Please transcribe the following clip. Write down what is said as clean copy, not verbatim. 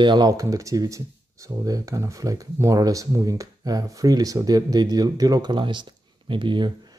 Allow conductivity. So they're kind of like more or less moving freely. So they delocalized. Maybe you.